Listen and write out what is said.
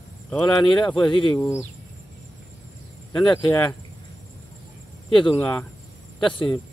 တော်လှန်နေတဲ့အဖွဲ့အစည်းတွေကိုလက်နက်ခဲယမ်းပြည့်စုံစွာတပ်ဆင်။